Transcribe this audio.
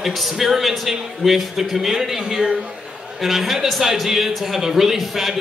Experimenting with the community here, and I had this idea to have a really fabulous.